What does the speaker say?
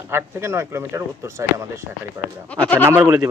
8 থেকে 9 কিলোমিটার উত্তর সাইড আমাদের শাঁখারিপাড়া গ্রাম। আচ্ছা, নাম্বার বলে দিবেন।